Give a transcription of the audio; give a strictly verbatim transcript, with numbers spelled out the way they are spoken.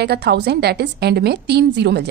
Thousand, that is and में तीन zero मिल जाएगा।